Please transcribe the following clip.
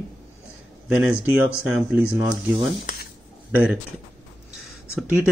When SD of sample is not given directly. So t